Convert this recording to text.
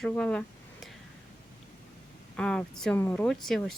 А в цьому році ось.